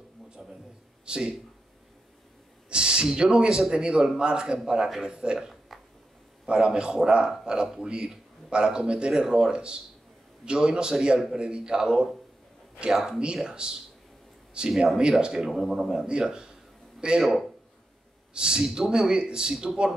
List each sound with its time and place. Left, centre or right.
0.3 s a sound: centre
1.0 s speech: right
2.7 s a sound: right
3.2 s a man's voice: right
5.4 s a sound: centre
6.4 s a man's voice: right
13.6 s a man's voice: right
15.3 s speech: centre
16.1 s speech: centre
17.2 s speech: centre
18.3 s a man's voice: right
19.5 s speech: centre